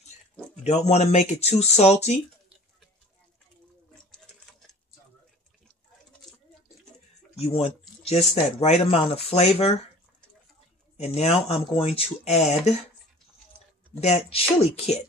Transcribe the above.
You don't want to make it too salty. You want just that right amount of flavor. And now I'm going to add that chili kit.